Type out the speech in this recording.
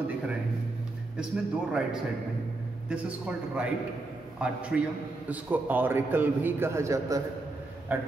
दिख रहे हैं, इसमें दो राइट साइड में है। This is called right atrium, इसको ऑरिकल भी कहा जाता है।